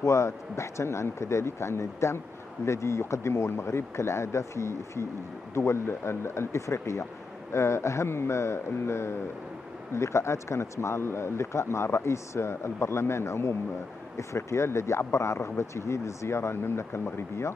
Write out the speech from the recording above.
وبحثا عن كذلك عن الدعم الذي يقدمه المغرب كالعادة في دول الإفريقية. أهم اللقاءات كانت مع اللقاء مع الرئيس البرلمان عموم إفريقيا الذي عبر عن رغبته للزيارة المملكة المغربية.